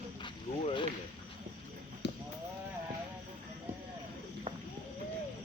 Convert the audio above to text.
รู้เลยเนี่ย